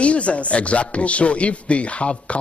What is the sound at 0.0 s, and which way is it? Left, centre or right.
A man's voice, left.